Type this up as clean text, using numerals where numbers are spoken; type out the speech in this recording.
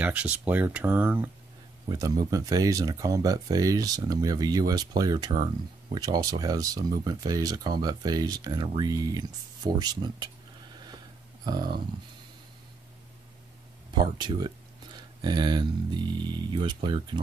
Axis player turn with a movement phase and a combat phase, and then we have a U.S. player turn, which also has a movement phase, a combat phase, and a reinforcement part to it. And the U.S. player can